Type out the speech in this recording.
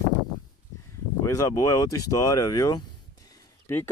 Coisa boa é outra história, viu? Pica.